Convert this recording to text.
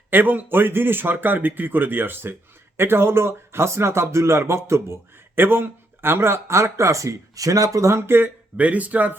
এবং ওই দিনই সরকার বিক্রি করে দিয়ে আসছে। এটা হলো হাসনাত আবদুল্লাহর বক্তব্য। এবং আমরা আরেকটা আসি, সেনাপ্রধানকে ব্যারিস্টার।